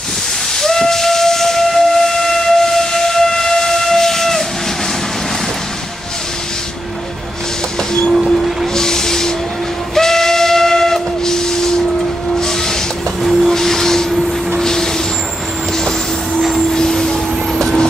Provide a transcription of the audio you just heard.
(no speech)